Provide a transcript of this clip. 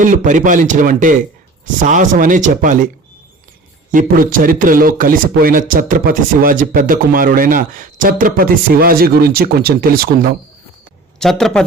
ఏళ్ళు పరిపాలించడం అంటే సాహసం అనే చెప్పాలి. ఇప్పుడు చరిత్రలో కలిసిపోయిన ఛత్రపతి శివాజీ పెద్ద కుమారుడైన ఛత్రపతి శివాజీ గురించి కొంచెం తెలుసుకుందాం. ఛత్రపతి